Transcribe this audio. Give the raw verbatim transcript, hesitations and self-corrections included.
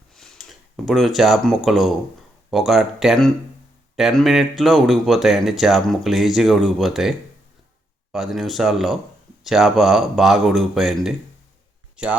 ఇప్పుడు చేప ముక్కలు ఒక టెన్ టెన్ మినిట్లో ఉడికిపోతాయండి. చేప ముక్కలు ఈజీగా ఉడికిపోతాయి. పది నిమిషాల్లో చేప బాగా ఉడికిపోయింది. చేప.